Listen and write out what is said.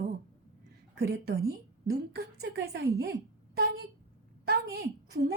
그랬더니 눈 깜짝할 사이에 땅에 구멍.